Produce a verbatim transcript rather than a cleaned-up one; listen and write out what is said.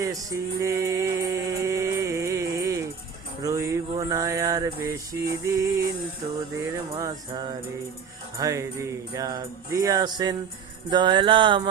ছিঁড়ে, রইব না আর বেশি দিন তোদের মাঝারে। হায়রে ডাক দিয়াছেন দয়লা।